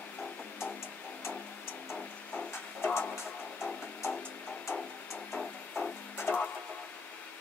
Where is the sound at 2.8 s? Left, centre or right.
Left.